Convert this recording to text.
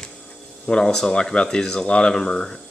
What I also like about these is a lot of them are